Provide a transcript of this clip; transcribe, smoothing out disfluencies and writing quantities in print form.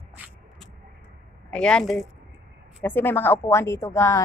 Ayan, kasi may mga upuan dito, guys.